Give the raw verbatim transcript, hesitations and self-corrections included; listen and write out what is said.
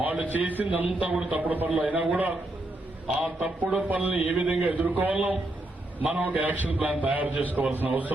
వాళ్ళు చేసిందంతా కూడా తప్పుడు పనులు అయినా కూడా ఆ తప్పుడు పనుల్ని ఏ విధంగా ఎదుర్కోవాలో మనం ఒక యాక్షన్ ప్లాన్ తయారు చేసుకోవాల్సిన అవసరం.